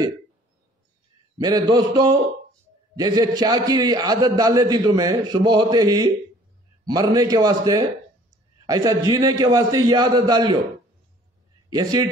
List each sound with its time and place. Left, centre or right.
1.4 s a man's voice: centre
11.7 s a man's voice: centre